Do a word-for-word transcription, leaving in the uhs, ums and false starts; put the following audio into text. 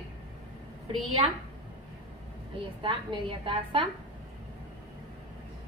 Fría. Ahí está, media taza.